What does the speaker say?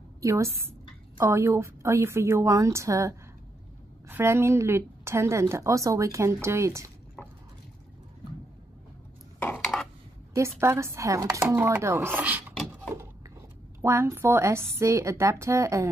Use or if you want framing retardant, also we can do it. This box have two models, one 4SC adapter and